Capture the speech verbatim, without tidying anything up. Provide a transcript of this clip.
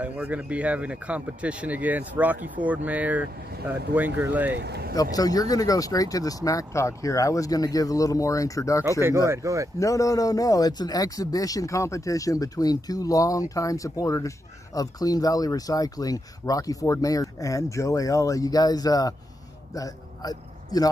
And we're going to be having a competition against Rocky Ford Mayor uh, Dwayne Gerlay. So you're going to go straight to the smack talk here. I was going to give a little more introduction. Okay, go ahead, go ahead. No, no, no, no. It's an exhibition competition between two longtime supporters of Clean Valley Recycling, Rocky Ford Mayor and Joe Ayala. You guys, uh, I, you know,